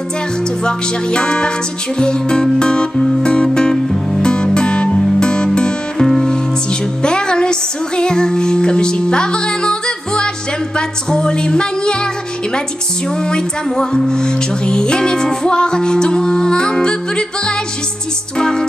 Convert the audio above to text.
Terre, de voir que j'ai rien de particulier. Si je perds le sourire, comme j'ai pas vraiment de voix, j'aime pas trop les manières et ma diction est à moi. J'aurais aimé vous voir d'au moins un peu plus près, juste histoire.